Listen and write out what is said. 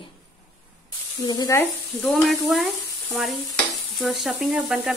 ये देखिए guys, 2 minute हुआ है, हमारी जो स्टफिंग है बनकर।